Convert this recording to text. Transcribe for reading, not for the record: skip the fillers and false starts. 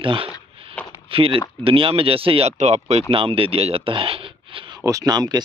था। फिर दुनिया में जैसे ही आते हो आपको एक नाम दे दिया जाता है, उस नाम के।